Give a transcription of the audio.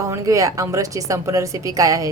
पाहून घेऊया आमरसची संपूर्ण रेसिपी काय आहे.